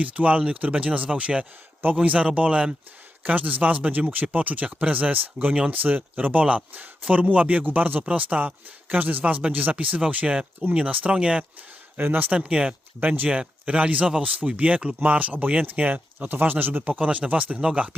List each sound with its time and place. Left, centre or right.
0.0 s speech: right
3.2 s speech: right
11.9 s speech: right
12.3 s speech: right